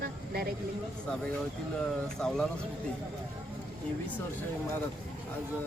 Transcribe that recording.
Directly. सावेगावातील सावलाना स्मृती ही 20 वर्ष इमारत आज.